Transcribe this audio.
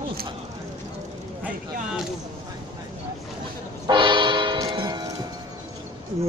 はい、行きます。